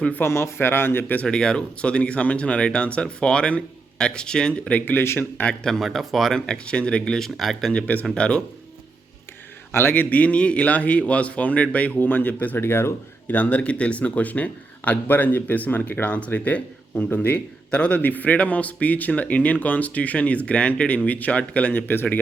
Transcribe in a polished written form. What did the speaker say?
Full form of FERA అని చెప్పేసి అడిగారు. సో దీనికి సంబంధించిన right answer Foreign Exchange Regulation Act అనమాట. Foreign exchange regulation act అని చెప్పేసి అంటారు. అలాగే Din-i Ilahi was founded by whom అని చెప్పేసి అడిగారు. ఇది అందరికీ తెలిసిన క్వశ్చనే, అక్బర్ అని చెప్పేసి మనకి ఇక్కడ ఆన్సర్ అయితే ఉంటుంది. తర్వాత the freedom of speech in the Indian Constitution is granted in which article అని చెప్పేసి అడిగారు.